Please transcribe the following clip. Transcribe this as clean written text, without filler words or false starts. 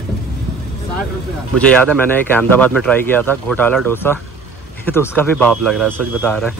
60 रुपया। मुझे याद है मैंने एक अहमदाबाद में ट्राई किया था घोटाला डोसा, ये तो उसका भी बाप लग रहा है, सच बता रहा है।